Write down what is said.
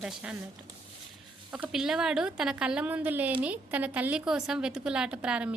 దశ అన్నట్టు. ఒక పిల్లవాడు తన కళ్ళ ముందు లేని తన తల్లి కోసం వెతుకులాట ప్రారంభించాడు.